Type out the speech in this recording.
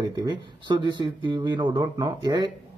ಕರಿತೀವಿ. So this is, we don't know a.